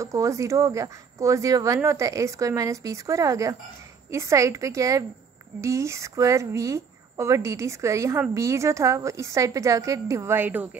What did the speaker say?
तो कोस 0 हो गया, कोस 0 1 होता है, a square minus b square आ गया। इस साइड पे क्या है, d square v over d t square, यहाँ बी जो था वो इस साइड पे जाके डिवाइड हो गया।